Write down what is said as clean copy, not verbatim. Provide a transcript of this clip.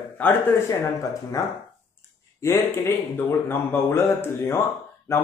அடுத்த விஷயம் என்னன்னு பார்த்தீங்கன்னா, ஏற்கனவே இந்த நம்ம உலகத்துலேயும்.